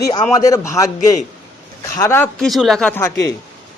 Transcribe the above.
আমাদের ভাগ্যে খারাপ কিছু লেখা থাকে,